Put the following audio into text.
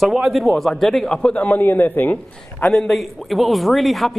So what I did was I put that money in their thing, and then what was really happy.